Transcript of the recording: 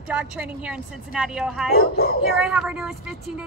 Dog Training here in Cincinnati, Ohio. Here I have our newest 15-day